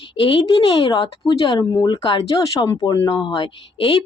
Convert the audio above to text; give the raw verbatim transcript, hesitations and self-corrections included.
এই দিনে রথ পূজার মূল কার্য সম্পন্ন হয়। এই।